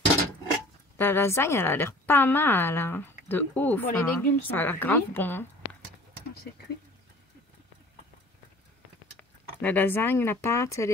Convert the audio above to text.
La lasagne, elle a l'air pas mal, hein. De ouf. Bon, les légumes sont Ça a l'air grave bon. C'est cuit. La lasagne, la pâte, elle